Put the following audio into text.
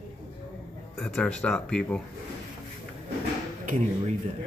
That's our stop, people. I can't even read that.